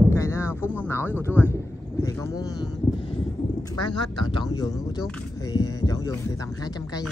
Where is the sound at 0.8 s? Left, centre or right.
Centre.